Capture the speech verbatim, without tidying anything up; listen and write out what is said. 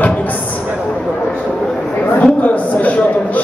Лука со счетом.